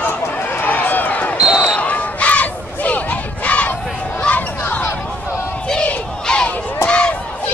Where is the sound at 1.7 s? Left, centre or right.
Left.